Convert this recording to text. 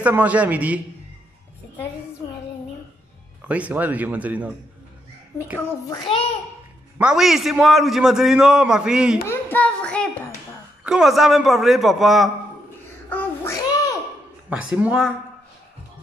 T'as mangé à midi? C'est toi Luigi Mazzolino. Oui, c'est moi Luigi Mazzolino. Mais en vrai? Bah oui, c'est moi Luigi Mazzolino, ma fille. Même pas vrai, papa. Comment ça, même pas vrai, papa? En vrai? Bah c'est moi.